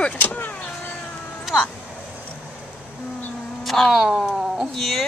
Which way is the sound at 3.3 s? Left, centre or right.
Centre.